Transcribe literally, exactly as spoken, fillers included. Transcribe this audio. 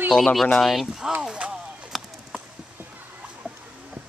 Hole number nine.